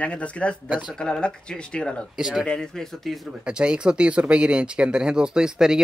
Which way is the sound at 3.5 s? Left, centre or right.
Centre.